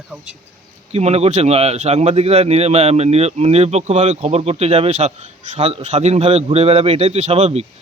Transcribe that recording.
দেখা উচিত। কি মনে করছেন, সাংবাদিকরা নিরপেক্ষভাবে খবর করতে যাবে, স্বাধীনভাবে ঘুরে বেড়াবে, এটাই তো স্বাভাবিক।